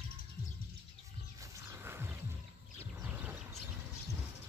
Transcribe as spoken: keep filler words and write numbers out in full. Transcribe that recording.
(no speech)